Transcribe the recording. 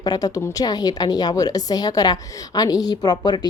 आता तुमचे आहेत आणि यावर सह्या करा आणि ही प्रॉपर्टी.